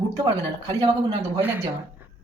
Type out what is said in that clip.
ঘুরতে পারবে না, খালি জামা কাপড় না তো ভয় লাগছে আমার।